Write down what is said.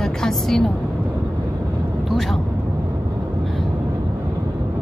Casino 赌场。